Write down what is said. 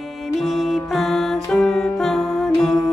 미, 파, 솔, 파, 미.